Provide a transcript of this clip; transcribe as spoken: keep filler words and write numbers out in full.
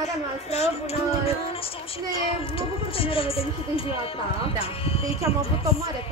Noastră, bună! Ne, mă bucur că ne revedem și de ziua ta. Da. Deci am avut o mare.